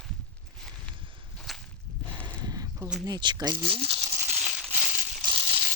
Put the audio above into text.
Полуничка є.